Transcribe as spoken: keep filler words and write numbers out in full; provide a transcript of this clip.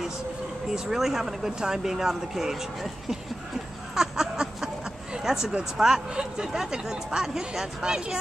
He's, he's really having a good time being out of the cage. That's a good spot. That's a good spot. Hit that spot again.